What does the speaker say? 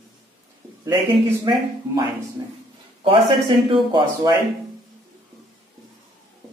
लेकिन किसमें, माइनस में। Cos x into cos y।